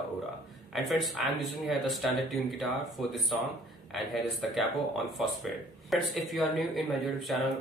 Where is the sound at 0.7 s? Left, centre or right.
Centre.